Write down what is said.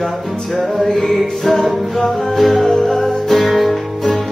กับเธออีกสักครั้ง